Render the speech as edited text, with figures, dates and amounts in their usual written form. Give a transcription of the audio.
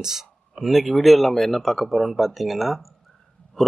இன்றைக்கி வீடியோவில் நம்ம என்ன பார்க்க போகிறோம்னு பார்த்தீங்கன்னா,